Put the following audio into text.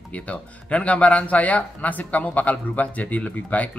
Gitu. Dan gambaran saya, nasib kamu bakal berubah jadi lebih baik.